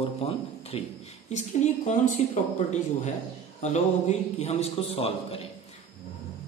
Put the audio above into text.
4/3। इसके लिए कौन सी प्रॉपर्टी जो है अलो होगी कि हम इसको सॉल्व करें।